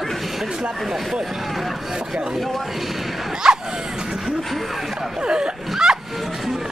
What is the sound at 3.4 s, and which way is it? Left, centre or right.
Dog, centre.